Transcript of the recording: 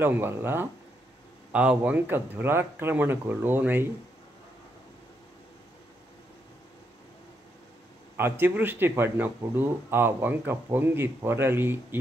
వల్ల ఆ వంక దురాక్రమణకు లోనై అతివృష్టి పడినప్పుడు ఆ వంక పొంగి పొరలి.